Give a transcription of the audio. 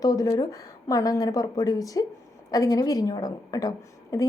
തോതിലൊരു മണം അങ്ങനെ പുറപ്പെടുവിച്ച് അതിങ്ങനെ വിരിഞ്ഞു തുടങ്ങും കേട്ടോ. ഇത്.